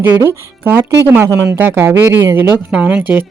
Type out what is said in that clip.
కార్తీక మాసమంతా కావేరీ నదిలో స్నానం చేస్తూ.